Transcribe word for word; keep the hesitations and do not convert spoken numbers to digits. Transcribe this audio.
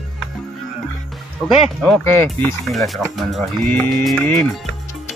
Oke. Oke, bismillahirrahmanirrahim.